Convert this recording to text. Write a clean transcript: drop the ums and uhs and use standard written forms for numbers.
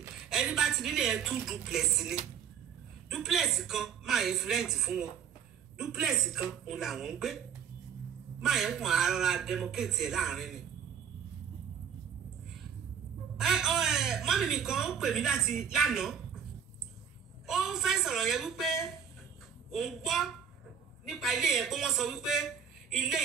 Ẹni bá ti nílé yẹn, two duplex ni. Duplex kan máa yẹn fi rent fún wọn, duplex kan òun làwọn ń gbé. Máa yẹn kàn ara demarcate ẹ̀ láàárín ni. Ẹ mummy mi kan ó pè mí láti lánàá, ó fẹ́ sọ̀rọ̀ yẹn wípé òun gbọ́ nípa ilé yẹn pé wọ́n sọ wípé ilé.